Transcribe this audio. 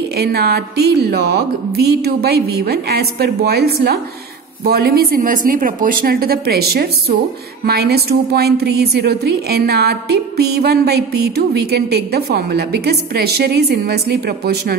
nRT log V2 by V1. As per Boyle's law, volume is inversely proportional to the pressure. So minus 2.303 nRT P1 by P2, we can take the formula because pressure is inversely proportional.